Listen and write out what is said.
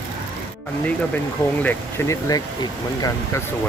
อันนี้ก็เป็นโครงเหล็กชนิดเล็กอีกเหมือนกันจะสวย